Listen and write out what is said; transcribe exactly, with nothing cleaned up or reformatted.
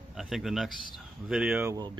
I think the next video will be